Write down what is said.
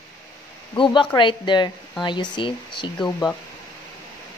Go back right there. You see? She go back.